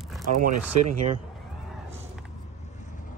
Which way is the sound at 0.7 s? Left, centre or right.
Right.